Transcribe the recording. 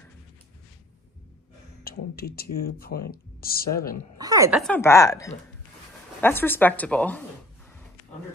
22.7. Hi, that's not bad. That's respectable. Under.